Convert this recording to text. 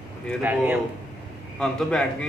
ये देखो, हम तो बैठ गए।